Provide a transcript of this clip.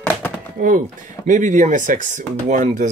Oh, maybe the MSX1